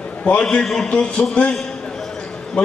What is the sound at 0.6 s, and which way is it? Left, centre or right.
Speech, centre.